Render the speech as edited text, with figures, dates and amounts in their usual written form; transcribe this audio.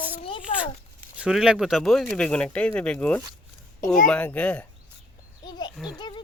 ছুরি লাগবে তো? এই যে বেগুন একটা, এই যে বেগুন। ও মা গে।